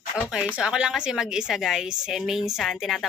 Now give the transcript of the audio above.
Okay, so ako lang kasi mag-isa, guys. And minsan, tinatamad.